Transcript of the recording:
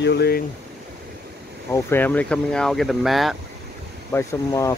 Youling, whole family coming out, get a mat, buy some